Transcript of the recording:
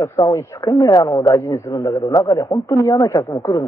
客さんを一生懸命大事にするんだけど、中で本当に嫌な客も来るん。